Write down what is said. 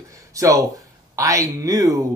So I knew.